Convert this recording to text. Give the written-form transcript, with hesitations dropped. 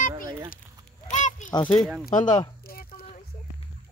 Así, anda. Mira cómo me.